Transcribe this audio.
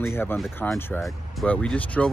We have under contract, but we just drove.